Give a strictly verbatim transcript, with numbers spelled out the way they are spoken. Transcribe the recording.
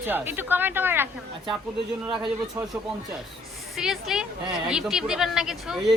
একটু কমাই টমাই রাখেন। আচ্ছা, আপুদের জন্য রাখা যাবে ছয়শো পঞ্চাশ। সিরিয়াসলি? হ্যাঁ, গিফট টিপ দিবেন না কিছু? এই।